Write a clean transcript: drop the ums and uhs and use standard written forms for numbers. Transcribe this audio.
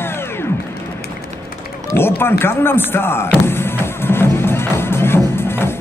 오빤 강남스타일.